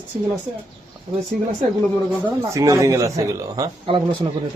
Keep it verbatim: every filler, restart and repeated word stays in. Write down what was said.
Single আছে, single আছে, এগুলো মনে করেন ধরেন সিঙ্গেল সিঙ্গেল আছে এগুলো, হ্যাঁ। আলাপ আলোচনা করে।